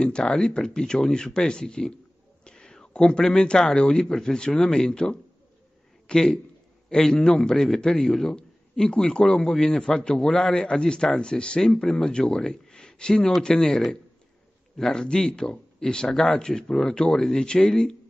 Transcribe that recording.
Per piccioni superstiti, complementare o di perfezionamento, che è il non breve periodo in cui il colombo viene fatto volare a distanze sempre maggiori, sino a ottenere l'ardito e sagace esploratore dei cieli.